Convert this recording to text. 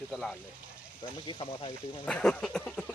ที่ตลาดเลย แต่เมื่อกี้ขับมอเตอร์ไซค์ไปซื้อมาแล้ว